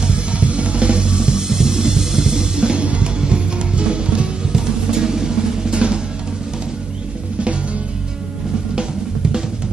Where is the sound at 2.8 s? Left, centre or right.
Right.